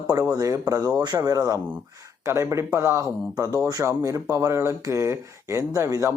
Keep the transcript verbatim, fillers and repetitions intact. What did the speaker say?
படுவது பிரதோஷ விரதம் கடைபிடிப்பதாகும். பிரதோஷம் இருப்பவர்களுக்கு எந்த விதமான.